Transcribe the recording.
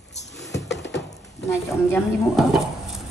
Này trộn giấm với muối ớt.